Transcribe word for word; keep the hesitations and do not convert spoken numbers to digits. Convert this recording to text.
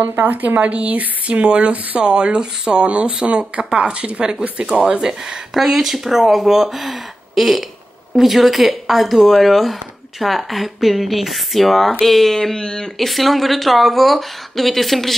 Montate malissimo, lo so, lo so, non sono capace di fare queste cose, però io ci provo e vi giuro che adoro, cioè è bellissima. E, e se non ve lo trovo dovete semplicemente